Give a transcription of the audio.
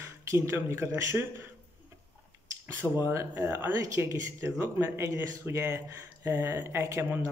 Kint ömlik az eső. Szóval az egy kiegészítő vlog, mert egyrészt ugye el kell mondanom,